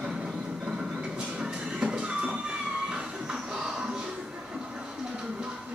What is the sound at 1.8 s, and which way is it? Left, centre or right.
Music, right.